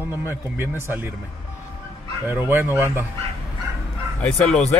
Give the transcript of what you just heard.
No me conviene salirme. Pero bueno, banda, ahí se los dejo.